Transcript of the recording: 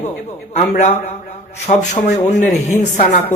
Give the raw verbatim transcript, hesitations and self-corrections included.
আমরা সব সময় অন্যের হিংসা না।